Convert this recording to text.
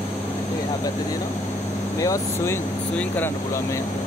එක එහා පැත්තේ තියෙනවා. මේවා ස්විං කරන්න පුළුවන් මේ.